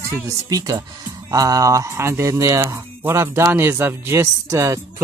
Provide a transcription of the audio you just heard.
To the speaker, and then what I've done is I've just put